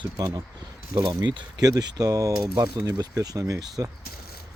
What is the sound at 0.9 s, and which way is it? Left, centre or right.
Speech, right.